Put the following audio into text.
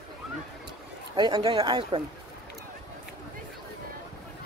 Are you enjoying your ice cream?